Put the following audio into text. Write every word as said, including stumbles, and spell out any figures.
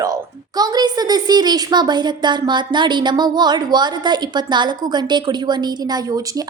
ಕಾಂಗ್ರೆಸ್ ಸದಸ್ಯೆ ರೇಷ್ಮಾ ಬೈರಕ್ದಾರ್ ಮಾತನಾಡಿ, ನಮ್ಮ ವಾರ್ಡ್ ವಾರದ ಇಪ್ಪತ್ನಾಲ್ಕು ಗಂಟೆ ಕುಡಿಯುವ ನೀರಿನ ಯೋಜನೆ.